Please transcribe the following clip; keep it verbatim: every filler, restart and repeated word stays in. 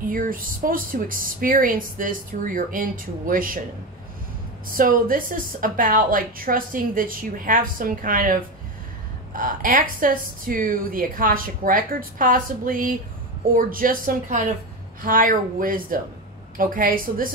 You're supposed to experience this through your intuition. So this is about like trusting that you have some kind of uh, access to the Akashic Records possibly, or just some kind of higher wisdom. Okay, so this